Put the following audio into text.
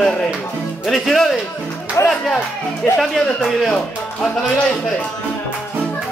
De Reyes. ¡Felicidades! Gracias que están viendo este video. Hasta los United States.